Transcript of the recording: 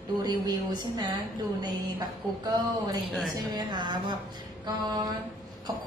ดูรีวิวใช่ไหมดูในแบบ Google อะไรอย่างงี้ใช่ไหมคะแบบก็ ขอบ